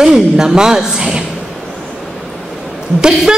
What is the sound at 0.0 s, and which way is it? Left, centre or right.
A woman's voice, centre.